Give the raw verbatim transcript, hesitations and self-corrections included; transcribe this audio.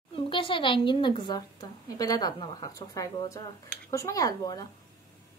Bu qəşəng rəngini də qızartdı. E, belə dadına baxaq, çox fərqli olacaq. Xoşuma gəldi bu arada.